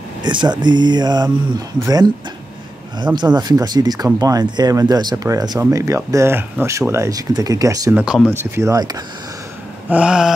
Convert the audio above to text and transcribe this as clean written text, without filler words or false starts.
Is that the vent? Sometimes I think I see these combined air and dirt separator, so maybe up there. Not sure what that is. You can take a guess in the comments if you like.